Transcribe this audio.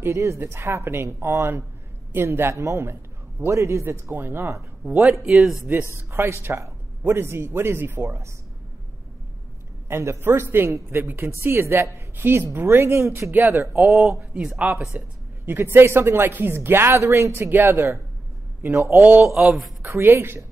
It is that's happening on in that moment, what it is that's going on. What is this Christ child? What is he for us? And the first thing that we can see is that he's bringing together all these opposites. You could say something like he's gathering together, all of creation.